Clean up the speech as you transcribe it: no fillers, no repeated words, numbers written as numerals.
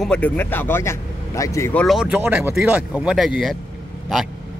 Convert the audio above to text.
Có một đường nứt nào các bác nhá. Đấy, chỉ có lỗ chỗ này một tí thôi, không vấn đề gì hết. Đây.